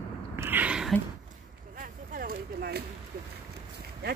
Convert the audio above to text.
손가락으로 이렇게 막.